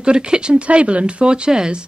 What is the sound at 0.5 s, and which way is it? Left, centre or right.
Speech, right.